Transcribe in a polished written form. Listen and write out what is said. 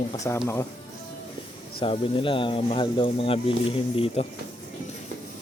Yung kasama ko. Sabi nila mahal daw mga bilihin dito.